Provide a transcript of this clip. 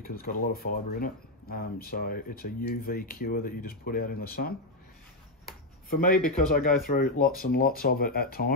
Because it's got a lot of fibre in it. So it's a UV cure that you just put out in the sun. For me, because I go through lots and lots of it at times,